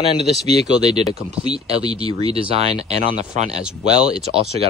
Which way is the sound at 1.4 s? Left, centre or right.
Right.